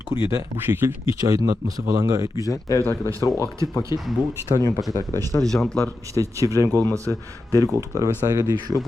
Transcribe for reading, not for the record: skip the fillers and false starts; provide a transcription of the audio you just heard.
Courier'de bu şekil iç aydınlatması falan gayet güzel. Evet arkadaşlar, o aktif paket, bu titanyum paket arkadaşlar. Jantlar işte çift renk olması, deri koltuklar vesaire değişiyor.